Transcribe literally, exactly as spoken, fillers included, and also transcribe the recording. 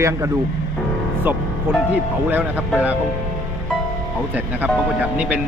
รียงกระดูก ศพคนที่เผาแล้วนะครับ เวลาเขา เผาเสร็จนะครับเขาก็จะนี่เป็น